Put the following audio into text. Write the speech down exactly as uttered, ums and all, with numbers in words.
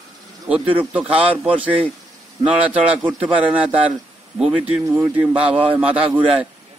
অতিরিক্ত খাওয়ার পর সে নড়াচড়া করতে পারে না, তার ভমিটিং ভমিটিং ভাব হয়, মাথা ঘুরায়।